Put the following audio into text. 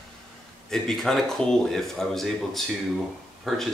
It'd be kind of cool if I was able to purchase